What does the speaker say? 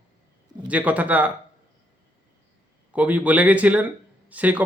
যে কথাটা কবি বলে গেছিলেন সেই।